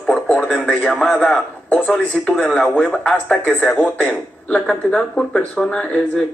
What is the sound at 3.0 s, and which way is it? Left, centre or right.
Speech, centre.